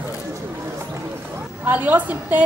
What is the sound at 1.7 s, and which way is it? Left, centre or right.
Speech, right.